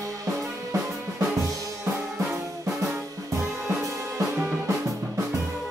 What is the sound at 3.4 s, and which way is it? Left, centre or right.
Music, right.